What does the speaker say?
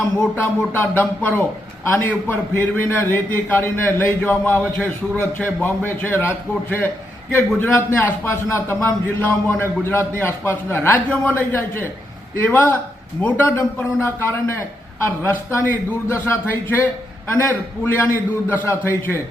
મોટા મોટા ડમ્પરો આની ઉપર ફેરવીને રેતી કાઢીને લઈ જવામાં આવે છે. સુરત છે, બોમ્બે છે, રાજકોટ છે કે ગુજરાતની આસપાસના તમામ જિલ્લાઓમાં અને ગુજરાતની આસપાસના રાજ્યોમાં લઈ જાય છે. એવા મોટા ડમ્પરોના કારણે આ રસ્તાની દુર્દશા થઈ છે અને પુલિયાની દુર્દશા થઈ છે.